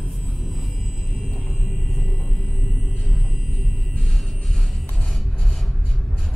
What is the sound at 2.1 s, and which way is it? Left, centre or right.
Music, left.